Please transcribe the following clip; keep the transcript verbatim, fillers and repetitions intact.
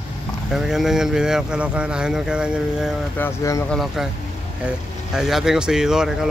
Que me quieren dañar el video, que lo que la gente que daña el video que estoy haciendo, que lo que. Eh, eh, ya tengo seguidores, que lo